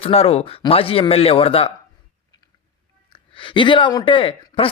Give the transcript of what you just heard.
మాజీ ఎమ్మెల్యే వరద. ఇదిలా ఉంటే.